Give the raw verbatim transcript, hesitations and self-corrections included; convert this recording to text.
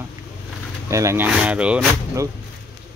Đây là ngăn rửa nước nước.